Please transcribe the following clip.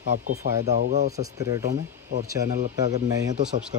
आपको फ़ायदा होगा और सस्ते रेटों में। और चैनल पे अगर नए हैं तो सब्सक्राइब।